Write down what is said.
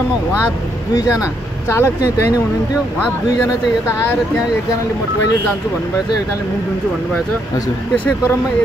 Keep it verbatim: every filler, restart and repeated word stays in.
उहाँ दुईजना चालक चाहिँ त्यहीँ नै हुनुहुन्थ्यो। उहाँ दुईजना चाहिँ यता आएर त्यहाँ एकजनाले म टोयलेट जान्छु भन्नुभएछ, एकजनाले मुख धुन्छु भन्नुभएछ। त्यसै क्रममा।